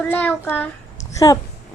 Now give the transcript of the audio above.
แล้วกา ครับ